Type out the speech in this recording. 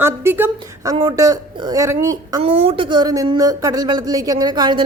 അധികം അങ്ങോട്ട് ഇറങ്ങി അങ്ങോട്ട് കയറി നിന്ന് കടൽ വെള്ളത്തിലേക്ക് അങ്ങനെ.